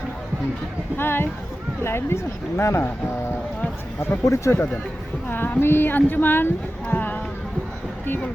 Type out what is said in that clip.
High, live দিয়েছেন? না না, আচ্ছা। আপনার পরিচয়টা দেন। আমি আঞ্জুমান, কি বলবো?